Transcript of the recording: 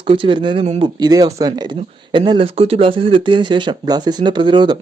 Leskovic വരുന്നതിന് മുമ്പും ഇതേ അവസ്ഥ തന്നെയായിരുന്നു. എന്നാൽ ലെസ്കോവിച്ച് ബ്ലാസ്റ്റേഴ്സിൽ എത്തിയതിനു ശേഷം ബ്ലാസ്റ്റേഴ്സിന്റെ പ്രതിരോധം